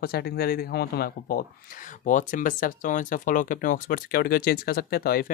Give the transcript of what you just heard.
Setting दिखाऊंगा तो मैं आपको बहुत बहुत सिंपल स्टेप्स तो फॉलो करके अपने हॉटस्पॉट सिक्योरिटी को चेंज कर सकते हैं। तो।